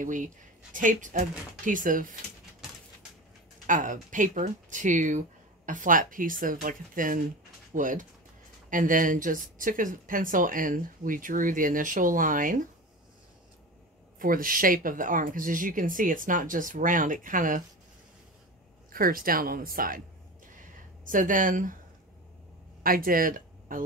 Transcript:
We taped a piece of paper to a flat piece of like a thin wood, and then just took a pencil and we drew the initial line for the shape of the arm, because as you can see, it's not just round, it kind of curves down on the side. So then I did a